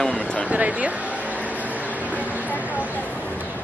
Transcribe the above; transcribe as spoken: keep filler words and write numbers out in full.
One more time. Good idea.